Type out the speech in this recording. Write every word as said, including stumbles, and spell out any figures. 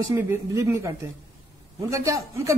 इसमें बिलीव नहीं करते। उनका क्या, उनका।